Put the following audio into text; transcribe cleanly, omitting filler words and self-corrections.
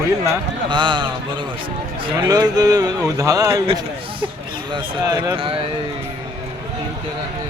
होईल ना? हा, बरोबर. म्हणलं झाला. तुला असं ते काय 3-13 हे.